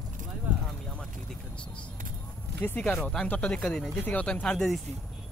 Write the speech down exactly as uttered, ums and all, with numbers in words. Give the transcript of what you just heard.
আমি আমার তুই দেখা দিছস। জেসিকা রথ, আমি তোরটা দেখা দিই নাই, জেসিকা রথ আমি ছাড় দিয়ে দিছি।